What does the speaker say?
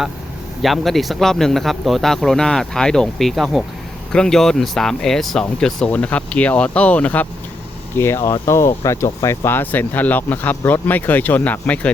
ย้ำกันอีกสักรอบหนึ่งนะครับ Toyota Corona ท้ายโด่งปี 96 เครื่องยนต์ 3S 2.0 นะครับ เกียร์ออโต้นะครับ เกียร์ออโต้กระจกไฟฟ้าเซ็นทรัลล็อกนะครับ รถไม่เคยชนหนักไม่เคย